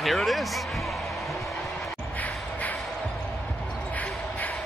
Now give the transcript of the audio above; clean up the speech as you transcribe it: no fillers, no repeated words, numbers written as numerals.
Here it is.